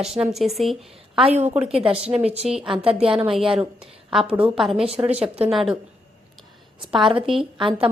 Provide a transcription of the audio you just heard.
దర్శనం చేసి ఆ యువకుడికి దర్శనమిచ్చి అంతర్ధ్యానం అయ్యారు. అప్పుడు పరమేశ్వరుడు చెప్తున్నాడు, పార్వతి, అంత